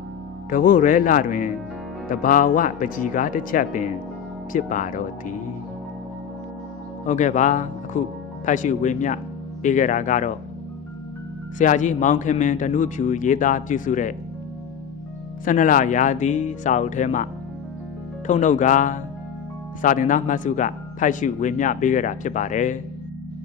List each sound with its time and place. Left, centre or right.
0.5 s speech: left
7.1 s speech: left
11.5 s speech: left
15.4 s speech: left